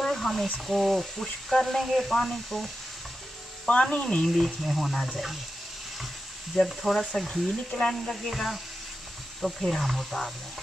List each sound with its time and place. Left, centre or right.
0.1 s a sound: centre
0.7 s speech: centre
3.6 s speech: left
4.6 s speech: centre
6.5 s speech: centre